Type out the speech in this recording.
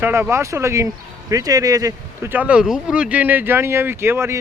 1250 લગીન વેચાઈ રહ્યા છે. તો ચાલો રૂબરૂ જઈને જાણી આવી કેવા રહે.